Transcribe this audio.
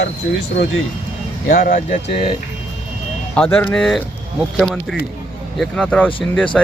24 रोजी या राज्याचे आदरणीय मुख्यमंत्री एकनाथराव शिंदे साहेब.